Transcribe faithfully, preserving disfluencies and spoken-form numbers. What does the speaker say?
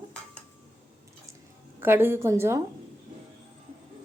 கடுகு கொஞ்சம்.